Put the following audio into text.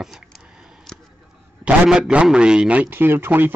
Ty Montgomery, 19 of 25.